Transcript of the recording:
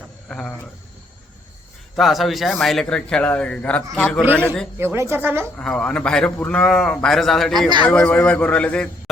हा. तर असा विषय आहे, माई लेकरं खेळा घरात किर करून राहिले ते. एवढा विचार चालू आहे? हो, आणि बाहेर पूर्ण बाहेर जाण्यासाठी वय वय वय वय करून राहिले ते.